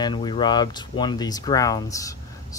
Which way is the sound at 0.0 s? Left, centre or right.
Centre.